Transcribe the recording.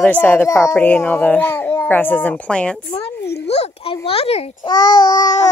Other side of the property and all the grasses and plants. Mommy, look, I watered.